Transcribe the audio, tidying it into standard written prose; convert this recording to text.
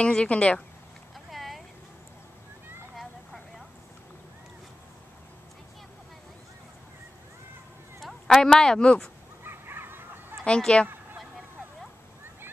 Things you can do. Okay. Okay, I'll do a cartwheel. I can't put my legs straight up. So? All right, Maya, move. Thank you. One-handed cartwheel.